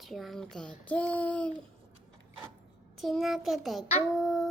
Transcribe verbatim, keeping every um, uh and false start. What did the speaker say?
주황색은 진하게 되고.